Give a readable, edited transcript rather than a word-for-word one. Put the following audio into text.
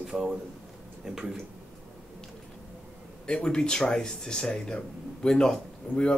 Forward and improving. It would be trite to say that we're not, we